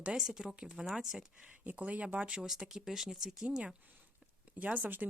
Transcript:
10 років, 12. І коли я бачу ось такі пишні цвітіння, я завжди